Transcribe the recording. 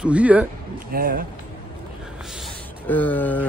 Du hier? Ja.